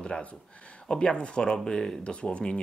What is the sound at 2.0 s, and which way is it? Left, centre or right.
Speech, left.